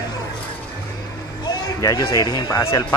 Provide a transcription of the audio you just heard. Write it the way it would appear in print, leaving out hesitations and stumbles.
Ya ellos se dirigen hacia el